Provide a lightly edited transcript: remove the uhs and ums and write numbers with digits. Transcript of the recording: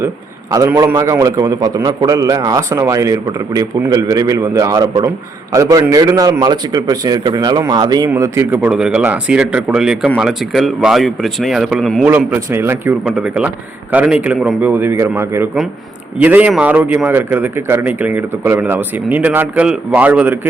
அதன் மூலமாக உங்களுக்கு வந்து பார்த்தோம்னா குடலில் ஆசன வாயில் ஏற்பட்டிருக்கக்கூடிய புண்கள் விரைவில் வந்து ஆறப்படும். அதுபோல் நெடுநாள் மலச்சிக்கல் பிரச்சனை இருக்குது அப்படின்னாலும் அதையும் வந்து தீர்க்கப்படுவதற்கெல்லாம் சீரற்ற குடல் இயக்கம், மலச்சிக்கல், வாயு பிரச்சனை, அதுபோல் இந்த மூலம் பிரச்சனை எல்லாம் க்யூர் பண்ணுறதுக்கெல்லாம் கருணைக்கிழங்கு ரொம்ப உதவிகரமாக இருக்கும். இதயம் ஆரோக்கியமாக இருக்கிறதுக்கு கருணைக்கிழங்கு எடுத்துக்கொள்ள வேண்டியது அவசியம். நீண்ட நாட்கள் வாழ்வதற்கு.